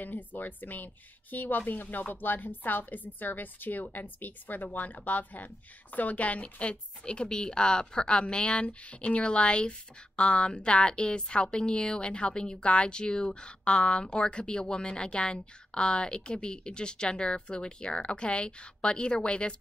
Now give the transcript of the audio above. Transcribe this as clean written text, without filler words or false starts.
In his lord's domain. He, while being of noble blood himself, is in service to and speaks for the one above him. So again, it could be a man in your life that is helping you and helping you guide you, or it could be a woman. Again, it could be just gender fluid here, okay? But either way, this